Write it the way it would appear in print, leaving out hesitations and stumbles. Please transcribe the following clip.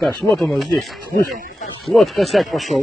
Вот оно здесь. Вот косяк пошел.